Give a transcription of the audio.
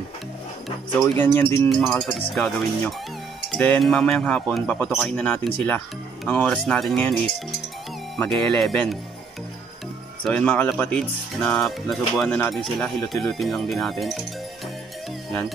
So ganyan din mga kalapatids gagawin nyo. Then mamayang hapon papatukain na natin sila. Ang oras natin ngayon is mag-11. So ayan mga kalapatids, nasubuan na natin sila. Hilot-hilutin lang din natin. Yan.